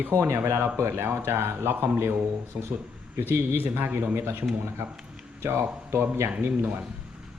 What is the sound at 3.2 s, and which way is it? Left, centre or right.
A man's voice, right.